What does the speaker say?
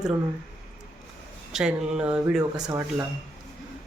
मित्रांनो, channel video कसा वाटला?